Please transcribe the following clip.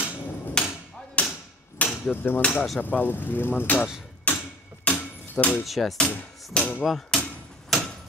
Идет демонтаж опалубки и монтаж второй части столба.